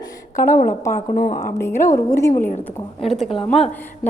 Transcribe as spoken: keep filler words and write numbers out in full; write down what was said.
கடவுளை பார்க்கணும் அப்படிங்கிற ஒரு உறுதிமொழி எடுத்துக்குவோம். எடுத்துக்கலாமா?